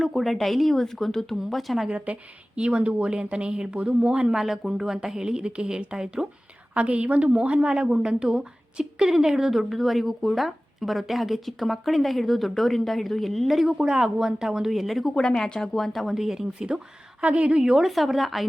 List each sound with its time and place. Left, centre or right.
0.0 s a woman's voice: centre
2.6 s speech: right
4.3 s speech: centre
6.7 s a woman's voice: right; by 13.7 s centre
13.7 s speech: right; by 15.1 s centre
15.1 s a woman's voice: centre
16.1 s speech: centre
16.6 s speech: right
17.8 s a woman's voice: centre